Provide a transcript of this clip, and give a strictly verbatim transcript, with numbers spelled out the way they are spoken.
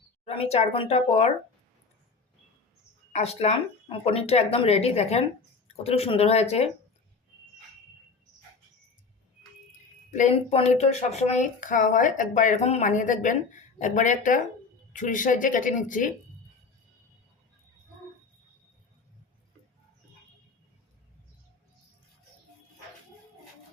আমি চার ঘন্টা পর আসলাম, পনিরটা একদম রেডি। দেখেন কতটুকু সুন্দর হয়েছে। প্লেন পনির তো সবসময় খাওয়া হয়, একবার এরকম বানিয়ে দেখবেন। একবারে একটা ছুরির সাহায্যে কেটে নিচ্ছি।